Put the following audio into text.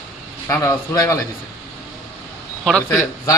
ঠান্ডা চুরাই পালাই দিছে। হঠাৎ করে? যা।